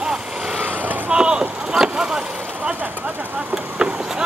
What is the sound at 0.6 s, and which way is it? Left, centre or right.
Vehicle, right.